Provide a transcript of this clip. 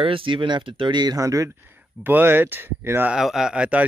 Even after 3,800, but you know, I thought.